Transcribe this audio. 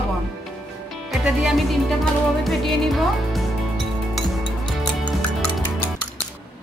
এটা দিয়ে আমি ডিমটা ভালোভাবে ফেটিয়ে নিব।